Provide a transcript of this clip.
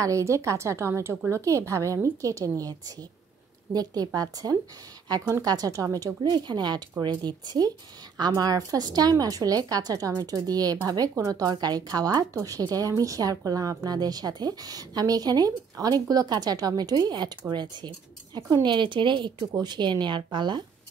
আর এই যে কাঁচা টমেটোগুলোকে এভাবে আমি কেটে নিয়েছি, দেখতেই পাচ্ছেন। এখন কাঁচা টমেটোগুলো এখানে অ্যাড করে দিচ্ছি। আমার ফার্স্ট টাইম আসলে কাঁচা টমেটো দিয়ে এভাবে কোনো তরকারি খাওয়া, তো সেটাই আমি শেয়ার করলাম আপনাদের সাথে। আমি এখানে অনেকগুলো কাঁচা টমেটোই অ্যাড করেছি। এখন নেড়ে চেড়ে একটু কষিয়ে নেওয়ার পালা।